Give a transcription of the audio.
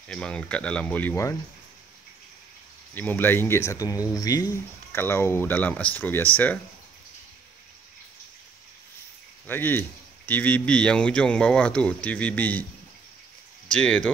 Memang dekat dalam Bollywood. RM15 satu movie kalau dalam Astro biasa. Lagi TVB yang ujung bawah tu, TVB J tu.